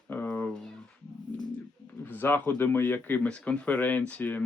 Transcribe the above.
заходами якимись, конференціями.